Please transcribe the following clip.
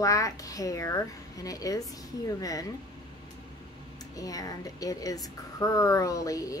Black hair, and it is human, and it is curly.